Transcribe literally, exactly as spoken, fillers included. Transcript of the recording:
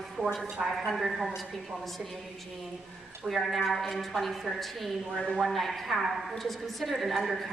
Four to five hundred homeless people in the city of Eugene. We are now in twenty thirteen, where the one night count, which is considered an undercount,